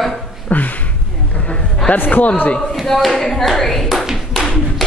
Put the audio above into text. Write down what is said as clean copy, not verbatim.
That's clumsy. He's always in a hurry.